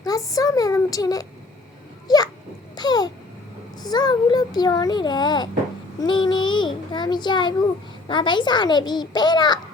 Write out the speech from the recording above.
ငါစော့မယ်လို့မထင်နဲ့။ရဖဲစော့ဘူးလို့ပြောနေတယ်။နီနီငါမကြိုက်ဘူး။ငါဗိုက်ဆာနေပြီပေးတော့။